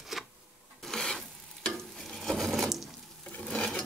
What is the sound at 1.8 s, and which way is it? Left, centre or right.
Stir, centre.